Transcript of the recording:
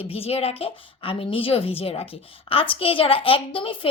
ভিজিয়ে রাখে, আমি নিজেও ভিজিয়ে রাখি। আজকে যারা একদমই।